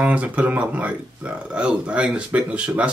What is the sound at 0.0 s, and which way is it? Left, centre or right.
Speech, centre.